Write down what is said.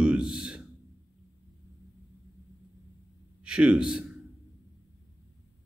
Shoes. Shoes.